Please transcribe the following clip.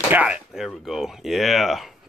Got it. There we go. Yeah.